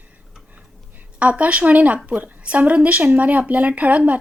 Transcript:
आकाशवाणी नागपूर. समृद्धी शेनमारे आपल्याला ठळक.